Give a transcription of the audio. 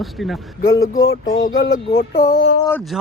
મસ્તીના ગલગોટો ગલગોટો.